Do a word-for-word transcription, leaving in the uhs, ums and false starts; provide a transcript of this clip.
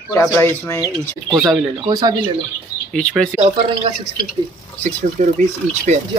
क्या प्राइस में ईच? कोसा भी ले लो। कोसा भी ले लो। ईच पे ऑफर रहेगा six fifty. Six fifty rupees each pair. जी।